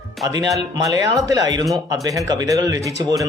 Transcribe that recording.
അതിനാൽ മലയാളത്തിലായിരുന്നു അദ്ദേഹം കവിതകൾ രചിച്ചു പോരുന്നത്.